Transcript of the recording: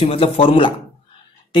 मतलब फॉर्मूला।